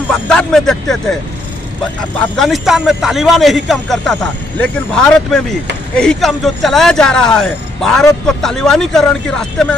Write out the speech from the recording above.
Baghdad में देखते थे, अफगानिस्तान में तालिबान यही काम करता था, लेकिन भारत में भी यही काम जो चलाया जा रहा है, भारत को तालिबानीकरण के रास्ते में।